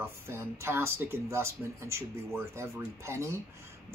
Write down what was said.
A fantastic investment and should be worth every penny.